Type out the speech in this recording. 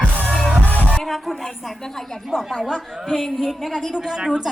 นะคะคุณไอแซคนะคะอย่างที่บอกไปว่าเพลงฮิตนะคะที่ทุกท่านรู้จัก